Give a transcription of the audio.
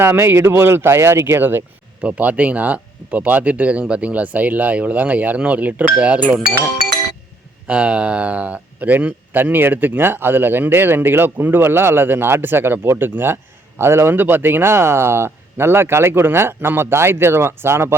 நாமே இடுபொருள் தயாரிக்கிறது. இப்போ பார்த்தீங்கன்னா, இப்போ பார்த்துட்டு இருக்கிறீங்க பார்த்தீங்களா, சைடில் இவ்வளோ தாங்க 200 லிட்டர் பேரல் ஒன்று. தண்ணி எடுத்துக்கங்க. அதில் 2 கிலோ குண்டு வெல்லம் அல்லது நாட்டு சர்க்கரை போட்டுக்குங்க. அதில் வந்து பார்த்தீங்கன்னா நல்லா கலக்கி கொடுங்க. நம்ம தாய் திரவம் சாணப்பா.